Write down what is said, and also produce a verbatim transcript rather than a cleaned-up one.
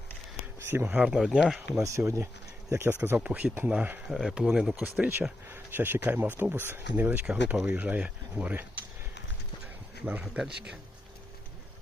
Всім гарного дня. У нас сьогодні, як я сказав, похід на е, полонину Кострича. Зараз чекаємо автобус, і невеличка група виїжджає в гори. Наш готельчик.